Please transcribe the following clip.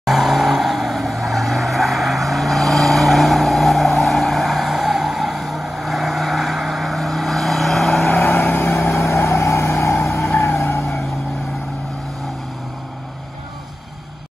(no speech)